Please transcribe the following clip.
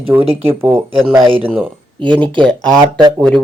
ജോലിക്ക് പോ എന്നായിരുന്നു. എനിക്ക് ആർട്ട്.